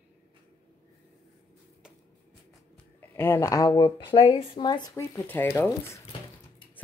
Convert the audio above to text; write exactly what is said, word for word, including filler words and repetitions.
And I will place my sweet potatoes.